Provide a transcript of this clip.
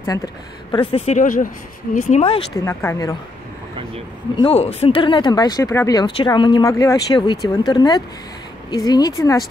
Центр. Просто, Сережа, не снимаешь ты на камеру? Пока нет. Ну, с интернетом большие проблемы. Вчера мы не могли вообще выйти в интернет. Извините нас.